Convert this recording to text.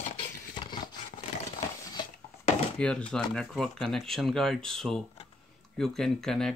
Here is a network connection guide, so you can connect.